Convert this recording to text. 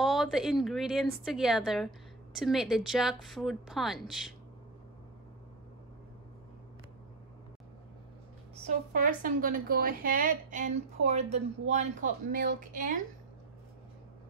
All the ingredients together to make the jackfruit punch. So first I'm going to go ahead and pour the 1 cup milk in.